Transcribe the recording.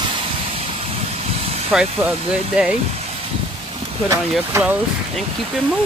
Pray for a good day. Put on your clothes and keep it moving.